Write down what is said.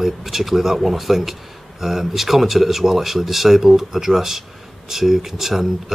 Particularly that one, I think. He's commented it as well, actually. Disabled address to contend.